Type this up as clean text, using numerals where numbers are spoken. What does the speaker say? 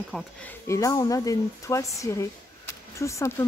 Et là, on a des toiles cirées. Tout simplement.